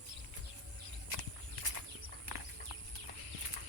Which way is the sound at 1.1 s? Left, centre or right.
Right.